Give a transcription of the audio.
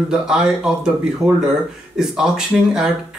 The Eye of the Beholder is auctioning at